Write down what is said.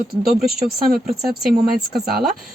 Добре, що саме про це в цей момент сказала.